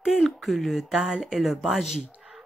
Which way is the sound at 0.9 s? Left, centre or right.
Centre.